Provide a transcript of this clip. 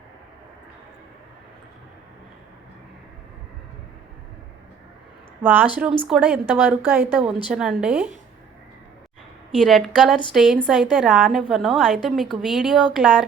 Washrooms కూడా ఇంతవరకు అయితే ఉంచనండి. ఈ red colour stains అయితే రానివ్వను. అయితే మీకు వీడియో క్లారిటీ.